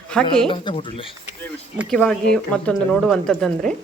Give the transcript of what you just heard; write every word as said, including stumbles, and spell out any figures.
ಹಾಗೆ ಮುಖ್ಯವಾಗಿ ಮತ್ತೊಂದು ನೋಡುವಂಥದ್ದಂದರೆ.